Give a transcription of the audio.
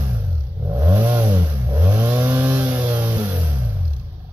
(no speech)